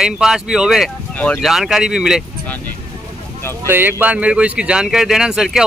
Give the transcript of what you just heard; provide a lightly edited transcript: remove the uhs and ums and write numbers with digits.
Time pass भी होवे और जानकारी भी मिले। हाँ जी। तो एक बार मेरे को इसकी जानकारी देना सर, क्या।